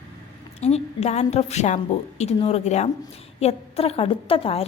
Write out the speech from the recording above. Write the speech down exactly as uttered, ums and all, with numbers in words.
ഇനി dandruff shampoo ഇരുന്നൂറ് gram. എത്ര കടുത്ത താരൻ.